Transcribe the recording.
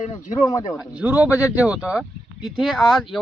झिरोमध्ये होतं. Zero budget जे होतं तिथे आज.